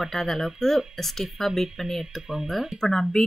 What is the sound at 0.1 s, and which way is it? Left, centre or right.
Speech, centre.